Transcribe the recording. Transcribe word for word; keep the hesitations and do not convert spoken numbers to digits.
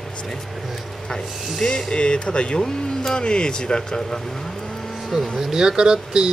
ですね。はい。で、えー、ただよんダメージだからな。そうだね。リアカラって。